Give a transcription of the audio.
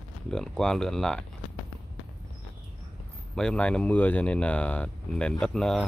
Lượn qua lượn lại. Mấy hôm nay nó mưa cho nên là nền đất nó